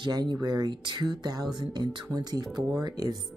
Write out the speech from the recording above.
January 2024 is